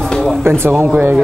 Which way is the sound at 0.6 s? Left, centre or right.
Right.